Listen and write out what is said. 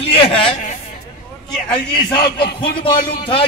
ये है कि एलजी साहब को खुद मालूम था।